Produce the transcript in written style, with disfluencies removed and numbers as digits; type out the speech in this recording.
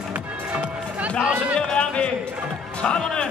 Claus er ved at være ved trapperne.